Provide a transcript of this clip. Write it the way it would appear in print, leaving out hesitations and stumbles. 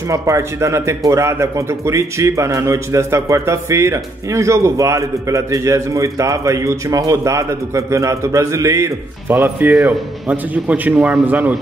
Última partida na temporada contra o Coritiba na noite desta quarta-feira, em um jogo válido pela 38ª e última rodada do Campeonato Brasileiro. Fala, fiel! Antes de continuarmos a notícia,